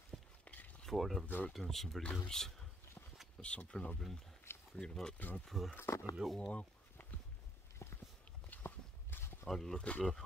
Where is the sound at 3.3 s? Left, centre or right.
Centre.